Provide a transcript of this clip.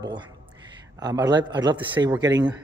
I'd love to say we're getting